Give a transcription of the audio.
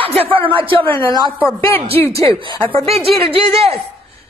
In front of my children, and I forbid you to. I forbid you to do this.